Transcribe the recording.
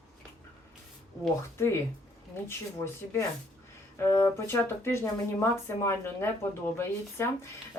Ох ти! Нічого собі. Початок тижня мені максимально не подобається.